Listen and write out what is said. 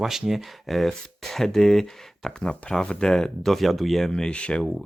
Właśnie wtedy tak naprawdę dowiadujemy się,